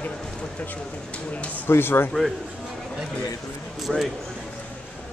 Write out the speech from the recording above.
Get a quick picture with you, please. Please, Ray. Ray. Thank you, Ray. Ray.